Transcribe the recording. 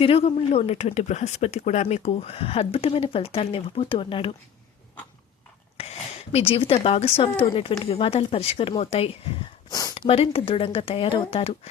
తిరోగమనంలో ఉన్నటువంటి బృహస్పతి కూడా మీకు అద్భుతమైన ఫలితాలను ఇవ్వబోతూ ఉన్నాడు. మీ జీవిత భాగస్వామితో ఉన్నటువంటి వివాదాలు పరిష్కారం అవుతాయి. మరింత దృఢంగా తయారవుతారు.